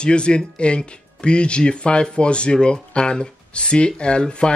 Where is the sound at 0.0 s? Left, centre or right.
Left.